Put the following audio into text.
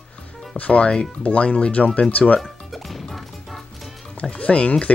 before I blindly jump into it. I think they